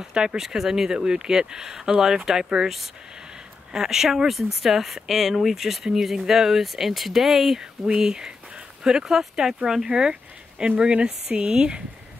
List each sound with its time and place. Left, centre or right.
0.1 s speech: centre